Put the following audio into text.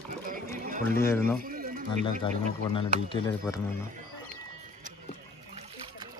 പള്ളിയായിരുന്നു. നല്ല കാര്യങ്ങളൊക്കെ പറഞ്ഞാൽ ഡീറ്റെയിൽ ആയി പറഞ്ഞു തന്നു.